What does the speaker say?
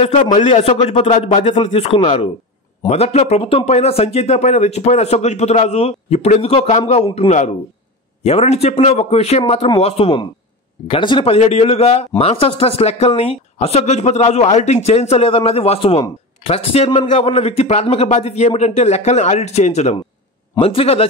లో మళ్లీ అశోక్ గజపతిరాజు బాధ్యతలు తీసుకున్నారు. మొదట్లో ప్రభుత్వం పైన సంచయిత పైన రెచ్చిపోయిన అశోక్ గజపతిరాజు ఇప్పుడెందుకో కామ్గా ఉంటున్నారు. ఎవరిని చెప్పినా ఒక విషయం మాత్రం వాస్తవం. గడిచిన 17 ఏళ్లుగా మాన్సాస్ ట్రస్ట్ లెక్కల్ని అశోక్ గజపతిరాజు ఆడిటింగ్ చేయించలేదన్నది వాస్తవం. ట్రస్ట్ చైర్మన్ గా ఉన్న వ్యక్తి ప్రాథమిక బాధ్యత ఏమిటంటే లెక్కల్ని ఆడిట్ చేయించడం. మంత్రిగా.